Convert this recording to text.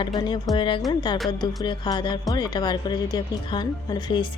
বানিয়ে ভরে রাখবেন, তারপর দুপুরে খাওয়া দাওয়ার পর এটা বার করে যদি আপনি খান, মানে ফ্রিজ।